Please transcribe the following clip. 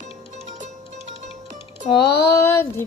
Oh, die.